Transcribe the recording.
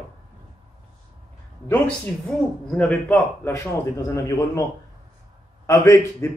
Donc si vous, vous n'avez pas la chance d'être dans un environnement avec des